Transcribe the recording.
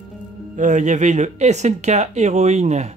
Il y avait le SNK Heroine.